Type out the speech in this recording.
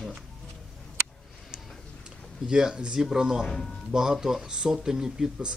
Є зібрано багатосотенні підписи.